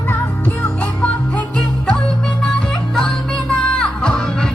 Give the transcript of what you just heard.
কেউ এ পথ থেকে টলবে না রে, টলবে না।